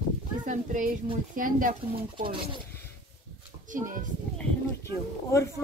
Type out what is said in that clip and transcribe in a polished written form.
Și să-mi trăiești mulți ani de acum încolo. Cine este? Nu știu. Ori.